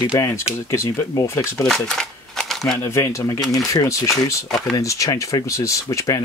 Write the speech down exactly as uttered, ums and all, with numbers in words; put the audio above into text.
Bands because it gives me a bit more flexibility. I'm at an event, I'm getting interference issues, I can then just change frequencies, which band.